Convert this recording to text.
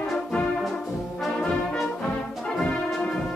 (no speech)